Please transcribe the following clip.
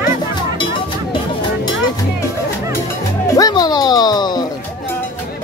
¡Fuímonos!